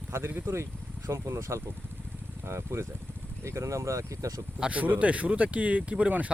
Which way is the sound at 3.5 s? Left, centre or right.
Right.